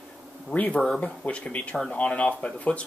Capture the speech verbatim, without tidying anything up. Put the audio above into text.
Reverb, which can be turned on and off by the foot